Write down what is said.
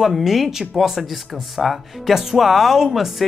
mente possa descansar, que a sua alma seja